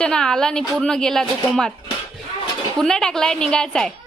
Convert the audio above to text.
आला आणि पूर्ण गेला तो कोमात. पुन्हा टाकलाय, निघायचा आहे.